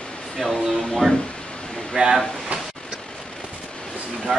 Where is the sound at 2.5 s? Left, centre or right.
Right.